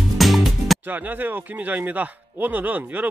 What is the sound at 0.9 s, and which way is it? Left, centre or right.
A man's voice, right.